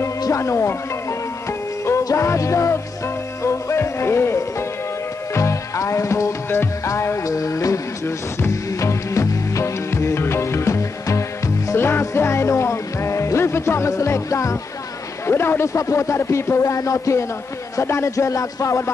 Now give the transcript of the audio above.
Jano. George Dux. Yeah. I hope that I will live to see. Selassie, I know. Live it up, my selector. Without the support of the people, we are nothing. So Danny Dreadlocks forward.